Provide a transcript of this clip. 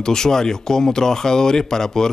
Usuarios como trabajadores para poder